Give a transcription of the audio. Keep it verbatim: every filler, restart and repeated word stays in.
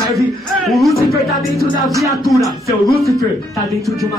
O Lúcifer tá dentro da viatura, seu Lúcifer tá dentro de uma.